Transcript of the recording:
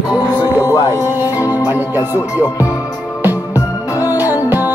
Zujo boy, Maniga Zujo.